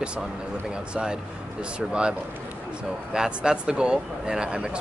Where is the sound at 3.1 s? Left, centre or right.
Centre.